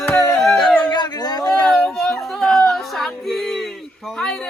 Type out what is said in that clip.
ও বন্ধু, শান্তি। হাই রে।